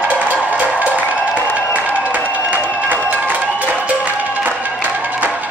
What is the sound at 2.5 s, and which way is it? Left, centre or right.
Crowd, right.